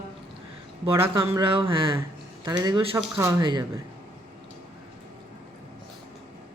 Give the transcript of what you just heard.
বড়া কামড়াও, হ্যাঁ, তাহলে দেখবে সব খাওয়া হয়ে যাবে।